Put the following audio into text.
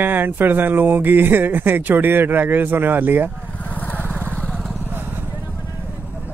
And फिर से इन लोगों की एक छोटी सी ट्रैक रेस होने वाली है।